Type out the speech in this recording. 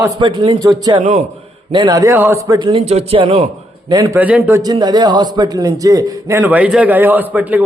Hospital నుంచి వచ్చాను. నేను అదే హాస్పిటల్ నుంచి వచ్చాను. నేను ప్రజెంట్ వచ్చింది అదే హాస్పిటల్ నుంచి. నేను వైజాగ్ ఐ హాస్పిటల్కి.